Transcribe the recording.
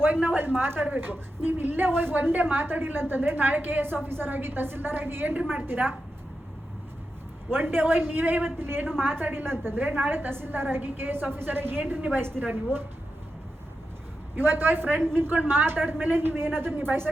ಹೋಗಿ ನಾವು ಅಲ್ಲಿ ಮಾತಾಡಬೇಕು. ನೀವು ಇಲ್ಲೇ ಹೋಗಿ ಒಂದೇ ಮಾತಾಡಿಲ್ಲ ಅಂತಂದ್ರೆ ನಾಳೆ ಕೆಎಎಸ್ ಆಫೀಸರ್ ಆಗಿ, ತಹಸೀಲ್ದಾರ್ ಆಗಿ ಏನ್ರಿ ಮಾಡ್ತೀರಾ? ಒನ್ ಡೇ ಹೋಗಿ ನೀವೇ ಇವತ್ತಿಲ್ಲಿ ಏನು ಮಾತಾಡಿಲ್ಲ ಅಂತಂದ್ರೆ ನಾಳೆ ತಹಸೀಲ್ದಾರ್ ಆಗಿ, ಕೆಎಎಸ್ ಆಫೀಸರ್ ಆಗಿ ಏನ್ರಿ ನಿಭಾಯಿಸ್ತೀರಾ ನೀವು? ಇವತ್ತು ಹೋಗಿ ಫ್ರಂಟ್ ನಿಂತ್ಕೊಂಡು ಮಾತಾಡಿದ್ಮೇಲೆ ನೀವು ಏನಾದರೂ ನಿಭಾಯಿಸಕ್ಕೆ.